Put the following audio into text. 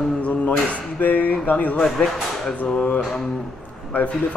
So ein neues eBay gar nicht so weit weg. Also, weil viele